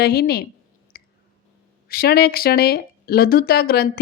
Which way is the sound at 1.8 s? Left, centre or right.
Left.